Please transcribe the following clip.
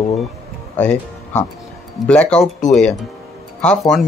आहे. हां, blackout 2 AM हा फॉन्ट.